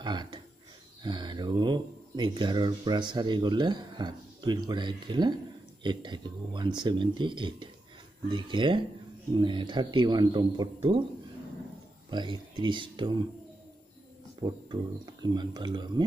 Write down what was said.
8 আৰু 11ৰ পৰা 4 গ'লে 7, 2ৰ পৰা 1 গ'লে 1 থাকিব, 178। গতিকে 31তম পদটো বা 31তম পদটোৰ কিমান পালোঁ আমি?